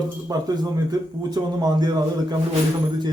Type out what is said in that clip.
പറിച്ച സമയത്ത് പൂച്ച വന്ന് മാന്തിയത് അത് എടുക്കാൻ വേണ്ടി ഓടിയ സമയത്ത്.